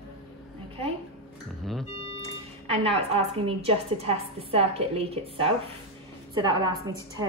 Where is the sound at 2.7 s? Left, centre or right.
Centre.